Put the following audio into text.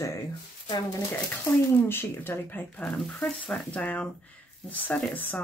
Do. I'm going to get a clean sheet of deli paper and press that down and set it aside.